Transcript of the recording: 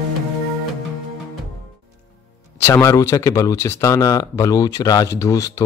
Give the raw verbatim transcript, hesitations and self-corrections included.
چما روچا کہ بلوچستان بلوچ راج دوست۔